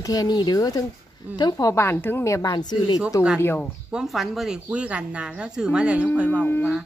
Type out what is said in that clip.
แค่นี้เด้อ ทั้งพ่อบ้านทั้งแม่บ้านซื้อเลขตัวเดียว ความฝันบ่ได้คุยกันนะ แล้วซื้อมาแล้วยังค่อยเว้าว่า